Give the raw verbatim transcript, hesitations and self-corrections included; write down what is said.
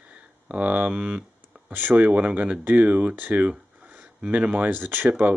Um, I'll show you what I'm going to do to minimize the chip out.